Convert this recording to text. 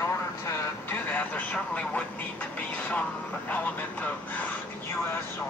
Order to do that, there certainly would need to be some element of U.S.